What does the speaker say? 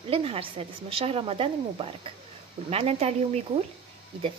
لنهار السادس من شهر رمضان المبارك. والمعنى نتاع اليوم يقول: إذا.